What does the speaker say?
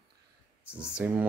It's the same.